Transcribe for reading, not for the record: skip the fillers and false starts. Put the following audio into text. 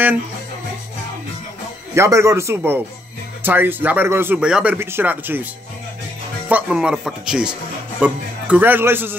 Y'all better go to the Super Bowl. Titans, y'all better go to the Super Bowl. Y'all better beat the shit out the Chiefs. Fuck them motherfucking Chiefs. But congratulations to